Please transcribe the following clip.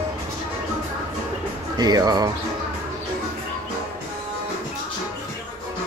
Iyo.